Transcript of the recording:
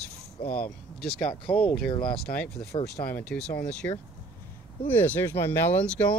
Just got cold here last night for the first time in Tucson this year. Look at this. Here's my melons going.